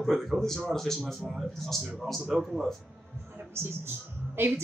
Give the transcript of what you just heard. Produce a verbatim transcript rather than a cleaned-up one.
Ik hoop dat hij zo aardig is om even een appje te gaan sturen. Anders dan bel ik hem wel even. Ja, precies. Even.